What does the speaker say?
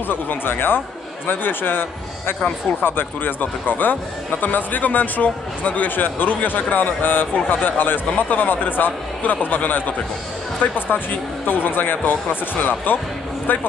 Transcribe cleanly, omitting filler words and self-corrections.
Urządzenia znajduje się ekran Full HD, który jest dotykowy, natomiast w jego wnętrzu znajduje się również ekran Full HD, ale jest to matowa matryca, która pozbawiona jest dotyku. W tej postaci to urządzenie to klasyczny laptop. W tej